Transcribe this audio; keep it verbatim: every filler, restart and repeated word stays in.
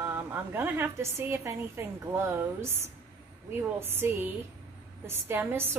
Um, I'm gonna have to see if anything glows. We will see. The stem is